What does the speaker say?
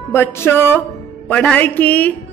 बच्चों, पढ़ाई की।